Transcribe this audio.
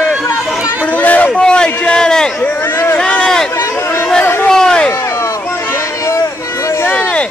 For the little boy, Janet! Janet! For the little boy! Janet!